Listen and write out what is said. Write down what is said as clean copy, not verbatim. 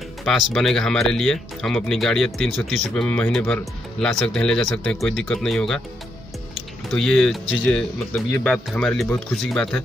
पास बनेगा हमारे लिए। हम अपनी गाड़ियाँ 330 रुपये में महीने भर ला सकते हैं, ले जा सकते हैं, कोई दिक्कत नहीं होगा। तो ये चीज़ें मतलब ये बात हमारे लिए बहुत खुशी की बात है।